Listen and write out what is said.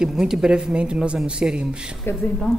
Que muito brevemente nós anunciaremos. Quer dizer, então,